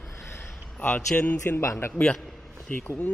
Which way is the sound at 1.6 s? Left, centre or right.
Left.